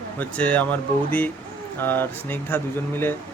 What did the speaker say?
হচ্ছে আমার বৌদি আর স্নিগ্ধা দুজন মিলে।